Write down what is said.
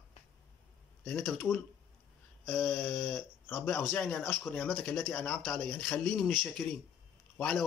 لأن انت بتقول رب اوزعني ان اشكر نعمتك التي انعمت علي، يعني خليني من الشاكرين، وعلى.